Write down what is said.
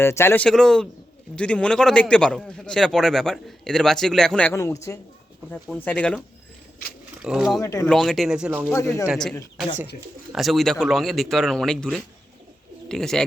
চাইলেও সেগুলো যদি মনে করো দেখতে পারো, সেটা পরের ব্যাপার। এদের বাচ্চাগুলো এখনো উঠছে। কোথায় কোন সাইডে গেল? ও লংয়ে টেনেছে, লংয়ে টানছে। আচ্ছা আচ্ছা, ওই দেখো লংয়ে দেখতে পারো অনেক দূরে, ঠিক আছে।